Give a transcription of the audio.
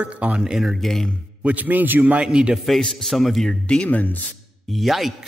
On inner game, which means you might need to face some of your demons. Yikes.